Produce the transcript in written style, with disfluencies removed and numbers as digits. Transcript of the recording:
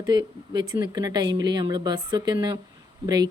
വെച്ച് നിൽക്കുന്ന ടൈമിൽ നമ്മൾ ബസ്സൊക്കെ ഒന്ന് ബ്രേക്ക്.